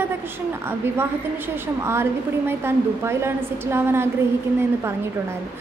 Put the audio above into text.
രാധാകൃഷ്ണൻ വിവാഹത്തിന് ശേഷം ആരതിപ്പൊടിയുമായി താൻ ദുബായിലാണ് സെറ്റിലാവാൻ ആഗ്രഹിക്കുന്നതെന്ന് പറഞ്ഞിട്ടുണ്ടായിരുന്നു.